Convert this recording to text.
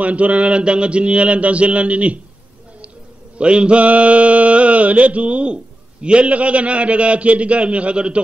An torana lanta ŋatini, a lanta sellandini. Wa in fa'altu, yella xa ga na daga ke digame xa ga do